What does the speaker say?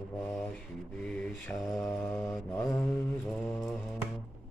Swaha.